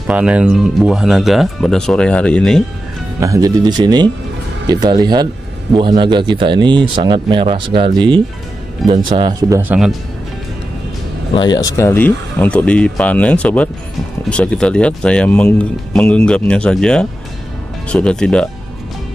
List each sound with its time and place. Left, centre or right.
0.0 s speech: centre
3.2 s speech: centre
11.3 s speech: centre